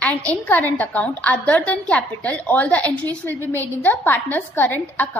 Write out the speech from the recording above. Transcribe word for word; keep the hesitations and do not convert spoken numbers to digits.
And in current account, other than capital, all the entries will be made in the partner's current account.